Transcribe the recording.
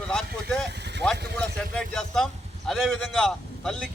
రాకపోతే వాటిని కూడా సెటరైట్ చేస్తాం. అదేవిధంగా తల్లికి.